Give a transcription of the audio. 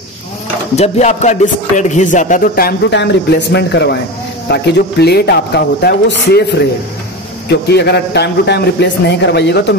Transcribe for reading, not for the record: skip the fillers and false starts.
जब भी आपका डिस्क प्लेट घिस जाता है तो time to time replacement करवाएं, ताकि जो प्लेट आपका होता है वो सेफ रहे, क्योंकि अगर time to time replace नहीं करवाइएगा तो।